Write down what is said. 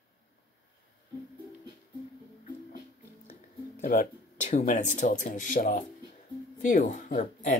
About 2 minutes till it's going to shut off. Phew, or end.